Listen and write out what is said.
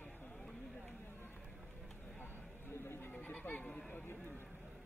Il est pas viril.